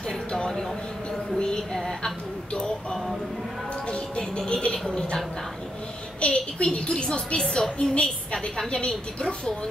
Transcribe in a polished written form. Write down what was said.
Territorio in cui appunto e delle comunità locali. E quindi il turismo spesso innesca dei cambiamenti profondi.